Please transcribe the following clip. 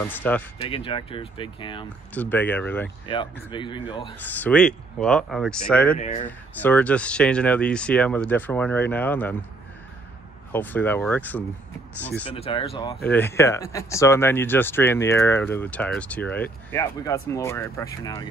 Stuff. Big injectors, big cam. Just big everything. Yeah, as big as we can go. Sweet. Well, I'm excited. Air. So we're just changing out the ECM with a different one right now, and then hopefully that works. And we'll spin the tires off. Yeah. So, and then you just drain the air out of the tires too, right? Yeah, we got some lower air pressure now to